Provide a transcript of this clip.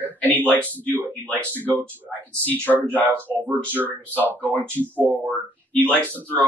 And he likes to do it. He likes to go to it. I can see Trevin Giles overexerting himself, going too forward. He likes to throw.